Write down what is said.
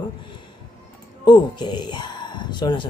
Okay. So, nasa